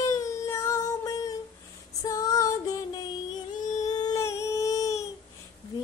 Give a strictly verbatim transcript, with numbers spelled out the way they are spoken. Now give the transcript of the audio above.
இல்லாமல் சாதனை இல்லை.